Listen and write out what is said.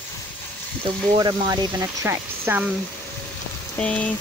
The water might even attract some bees.